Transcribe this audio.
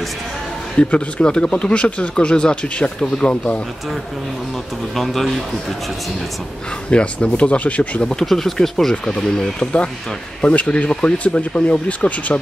I przede wszystkim dlatego pan tu przyszedł, czy tylko żeby zobaczyć, jak to wygląda? No tak, no to wygląda i kupić się co nieco. Jasne, bo to zawsze się przyda, bo tu przede wszystkim spożywka dominuje, prawda? Tak. Pan mieszka gdzieś w okolicy, będzie pan miał blisko, czy trzeba